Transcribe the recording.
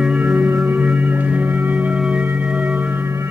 (no speech)